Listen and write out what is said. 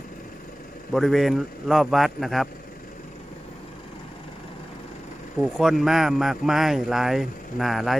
บริเวณรอบวัดนะครับ ผู้คนมามากมายหลายหน้าหลาย